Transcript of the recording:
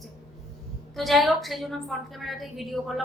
তো যাই হোক, সেই জন্য ফ্রন্ট ক্যামেরাতেই ভিডিও করলাম।